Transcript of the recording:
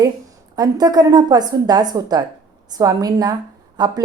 अंतःकरणापासून दास होतात. स्वामींना आपले.